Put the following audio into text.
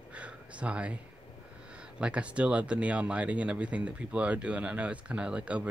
Sorry. Like, I still love the neon lighting and everything that people are doing. I know it's kind of like over.